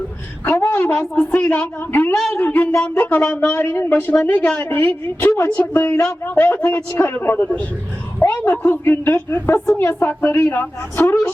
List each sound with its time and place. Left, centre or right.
0.7 s a woman's voice: left
4.4 s a woman's voice: centre
4.6 s a woman's voice: left